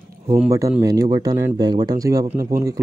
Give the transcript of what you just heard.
Home button, menu button and back button से भी आप अपने फ़ोन के।